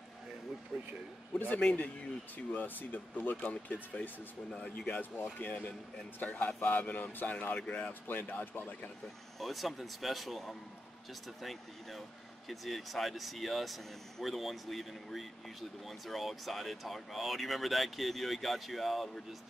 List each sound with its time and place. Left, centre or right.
0.7 s speech: centre
1.8 s speech: left
4.5 s speech: left
7.5 s speech: left
8.1 s speech: left
9.4 s speech: centre
12.4 s speech: centre